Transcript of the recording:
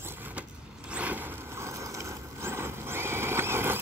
(no speech)